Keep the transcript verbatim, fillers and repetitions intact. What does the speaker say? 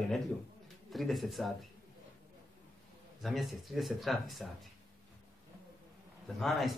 Nedjelju, trideset sati. Za mjesec, trideset radnih sati. Za dvanaest.